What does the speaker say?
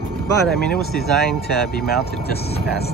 But I mean, it was designed to be mounted just as